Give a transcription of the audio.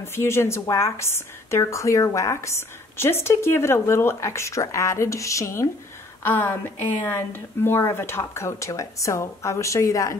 Fusion's wax, their clear wax, just to give it a little extra added sheen and more of a top coat to it. So I will show you that in